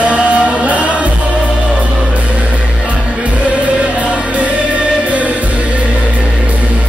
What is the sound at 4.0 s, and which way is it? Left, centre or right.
Music, right.